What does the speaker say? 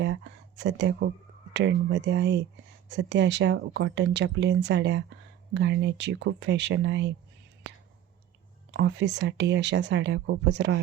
सध्या खूप ट्रेंडमध्ये आहे. सध्या अशा कॉटनच्या प्लेन साड्या घालण्याची खूप फॅशन आहे. ऑफिससाठी अशा साड्या खूपच रॉयल.